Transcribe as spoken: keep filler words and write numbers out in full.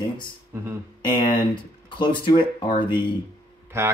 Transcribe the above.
Mm-hmm. And close to it are the Packers.